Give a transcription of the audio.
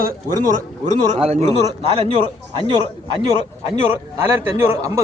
ഒരുന്നൂറ്, ഒരുന്നൂറ്, ഒരുന്നൂറ്, നാലഞ്ഞൂറ്, അഞ്ഞൂറ്, അഞ്ഞൂറ്, അഞ്ഞൂറ്, 4500, 50.